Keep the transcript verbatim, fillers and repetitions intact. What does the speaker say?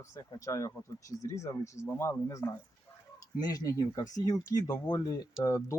Все, хоча його тут чи зрізали, чи зламали, не знаю. Нижня гілка. Всі гілки доволі е,